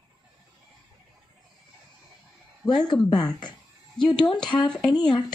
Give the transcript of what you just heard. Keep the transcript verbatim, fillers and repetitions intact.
Welcome back. You don't have any active.